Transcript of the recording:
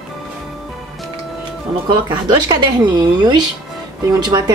Então, vou colocar dois caderninhos, tem um de matemática.